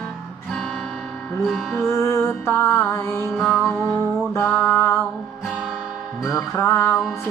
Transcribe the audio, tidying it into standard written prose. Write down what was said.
หรือใต้เงา ดาว เมื่อคราว